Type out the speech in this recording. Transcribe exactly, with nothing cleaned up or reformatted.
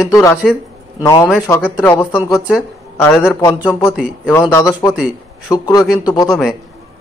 কিন্তু রাশির নবমে সক্ষেত্রে অবস্থান করছে। আর এদের পঞ্চমপতি এবং দ্বাদশপতি শুক্র কিন্তু প্রথমে।